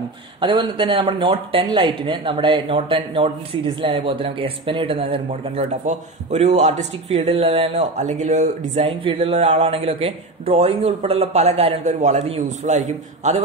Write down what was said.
അതേപോലെ തന്നെ നമ്മുടെ നോട്ട് 10 ലൈറ്റിന് നമ്മുടെ നോട്ട് 10 not സീരീസിലെ അതേപോലെ തന്നെ നമുക്ക് എസ് പെൻ കിട്ടുന്ന റിമോട്ട് കൺട്രോൾ. അപ്പോൾ ഒരു ആർട്ടിസ്റ്റിക് ഫീൽഡിലായാലോ അല്ലെങ്കിൽ ഡിസൈൻ ഫീൽഡിലുള്ള ഒരാളാണെങ്കിലൊക്കെ ഡ്രോയിങ് ഉൾപ്പെടെയുള്ള പല കാര്യങ്ങൾക്കും ഒരു വളരെ യൂസ്ഫുൾ ആയിരിക്കും. അതേപോലെ.